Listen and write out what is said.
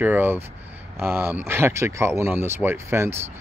Of I actually caught one on this white fence.